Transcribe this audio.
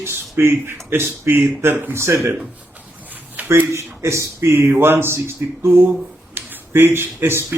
Page SP 37, page SP 162, page SP.